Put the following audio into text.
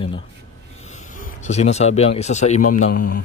Yun, oh. So sinasabi ang isa sa imam ng